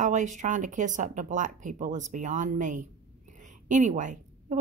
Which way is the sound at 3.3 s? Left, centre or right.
Right.